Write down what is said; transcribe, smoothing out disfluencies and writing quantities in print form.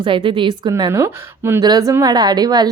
అయితే తీసుకున్నాను. ముందు రోజు మా డాడీ వాళ్ళు.